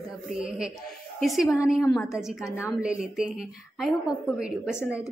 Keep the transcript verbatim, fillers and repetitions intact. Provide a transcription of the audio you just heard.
प्रिय है। इसी बहाने हम माता जी का नाम ले लेते हैं। I hope आपको वीडियो पसंद आए तो।